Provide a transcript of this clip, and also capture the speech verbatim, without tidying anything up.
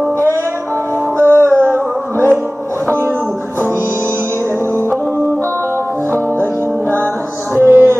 Ever make you feel like you're not a